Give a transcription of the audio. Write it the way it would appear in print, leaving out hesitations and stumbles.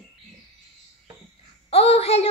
Oh, hello.